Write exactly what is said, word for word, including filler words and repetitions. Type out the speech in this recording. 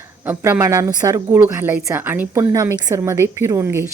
प्रमाणानुसार गूळ घालायचा आणि पुन्हा मिक्सरमध्ये फिरवून घ्यायचे.